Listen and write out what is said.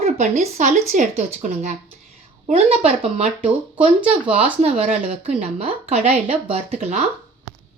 பண்ணி சலிச்சு எடுத்து வச்சுக்கணுங்க. உளுந்த பருப்பை மட்டும் கொஞ்சம் வாசனை வர அளவுக்கு நம்ம கடாயில் வறுத்துக்கலாம்.